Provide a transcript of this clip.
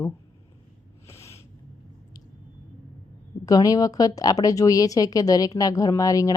ઘણી વખત આપણે જોઈએ છે કે દરેકના ઘરમાં રીંગણા.